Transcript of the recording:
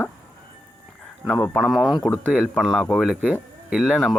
நம்ம பணமாகவும் கொடுத்து ஹெல்ப் பண்ணலாம் கோவிலுக்கு. இல்லை நம்ம.